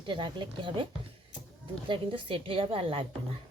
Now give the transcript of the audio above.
রাখলে কী হবে, দুধটা কিন্তু সেট হয়ে যাবে আর লাগবে না।